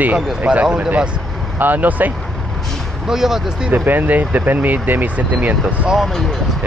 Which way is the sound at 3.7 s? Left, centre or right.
Right.